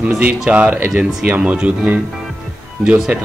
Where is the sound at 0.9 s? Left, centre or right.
Centre.